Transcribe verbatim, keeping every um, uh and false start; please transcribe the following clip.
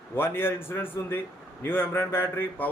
One year insurance ఉంది. New Amaron battery.